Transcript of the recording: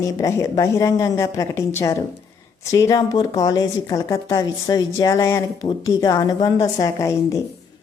బహిరంగంగా ప్రకటించారు. శ్రీరాంపూర్ కాలేజీ కలకత్తా విశ్వవిద్యాలయానికి పూర్తిగా అనుబంధ శాఖ అయింది.